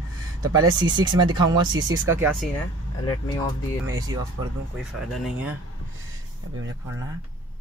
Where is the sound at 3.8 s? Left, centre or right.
Centre.